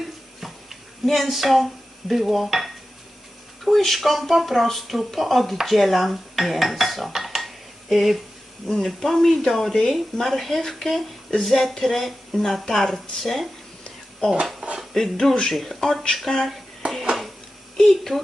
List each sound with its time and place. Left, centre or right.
0.3 s a sound: centre
1.0 s speech: centre
5.6 s dishes: centre
8.8 s speech: centre
14.2 s speech: left
14.9 s speech: centre
16.1 s a sound: centre
16.8 s dishes: right
17.7 s a woman's voice: centre